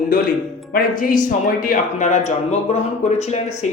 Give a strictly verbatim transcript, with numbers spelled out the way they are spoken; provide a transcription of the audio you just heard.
কুণ্ডলী, মানে যেই সময়টি আপনারা জন্মগ্রহণ করেছিলেন সেই।